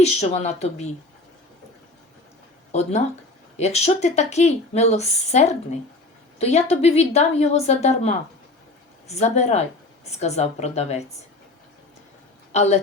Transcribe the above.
Навіщо вона тобі? Однак, якщо ти такий милосердний, то я тобі віддам його задарма. Забирай, сказав продавець. Але